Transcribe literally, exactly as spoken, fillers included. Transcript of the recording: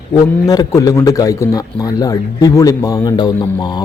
ഒന്നര കൊല്ലം കൊണ്ട് കായ്ക്കുന്ന നല്ല അടിപൊളി മാങ്ങ ഉണ്ടാവുന്ന മാവ്.